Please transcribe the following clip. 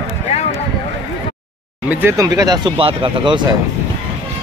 मिजे तुम बिका जासु बात करता गौ साहब।